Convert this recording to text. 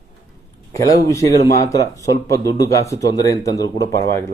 ಕೆಲವು ವಿಷಯಗಳು ಮಾತ್ರ ಸ್ವಲ್ಪ ದುಡ್ಡು ಕಾಸು ತೊಂದರೆ ಅಂತಂದ್ರೂ ಕೂಡ ಪರವಾಗಿಲ್ಲ.